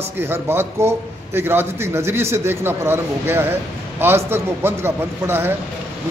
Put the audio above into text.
की हर बात को एक राजनीतिक नज़रिए से देखना प्रारंभ हो गया है। आज तक वो बंद का बंद पड़ा है।